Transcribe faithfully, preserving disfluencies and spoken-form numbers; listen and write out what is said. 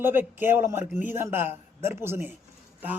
கேவலமாக இருக்கு. நீ தான்டா தர்பூசணி.